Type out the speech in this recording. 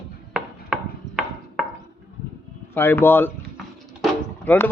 5 ball, 2.